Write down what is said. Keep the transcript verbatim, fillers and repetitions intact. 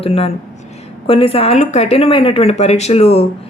కొన్నిసార్లు కఠినమైనటువంటి పరీక్షలు.